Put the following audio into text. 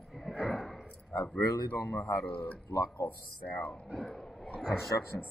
I really don't know how to block off sound, construction.